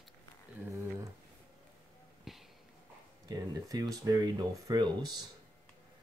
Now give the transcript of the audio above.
Again, it feels very no frills.